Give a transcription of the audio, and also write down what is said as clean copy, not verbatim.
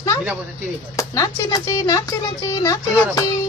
বিনা পয়সা চিনি। নাচি নাচি নাচি নাচি নাচি নাচি।